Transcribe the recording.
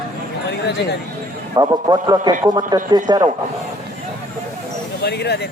బాబు కోర్టులోకి ఎక్కువ మంది వచ్చేసారు.